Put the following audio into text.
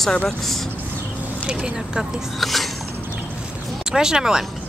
Starbucks. Drinking our coffees. Question number 1.